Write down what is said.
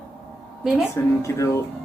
Benim? Seninki de o.